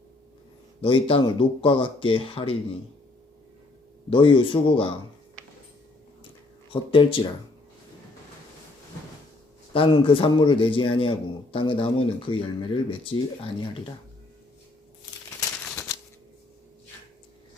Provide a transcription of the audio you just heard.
너희 땅을 놋과 같게 하리니 너희의 수고가 헛될지라. 땅은 그 산물을 내지 아니하고 땅의 나무는 그 열매를 맺지 아니하리라.